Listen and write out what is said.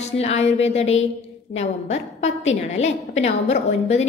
National Ayurveda day? November 10-നാണ് അല്ലേ? അപ്പൊ November 9-ന്.